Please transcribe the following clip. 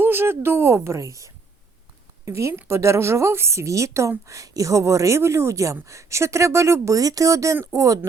Дуже добрий. Він подорожував світом і говорив людям, що треба любити один одного.